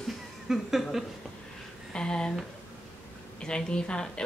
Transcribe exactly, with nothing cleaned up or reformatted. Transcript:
Um, is there anything you found?